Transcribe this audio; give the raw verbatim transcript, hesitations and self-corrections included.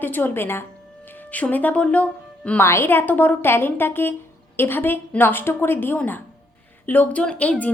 চলবে না। সুমেধা বলল, মায়ের এত বড় ট্যালেন্টটাকে এভাবে নষ্ট করে দিও না। লোকজন এই।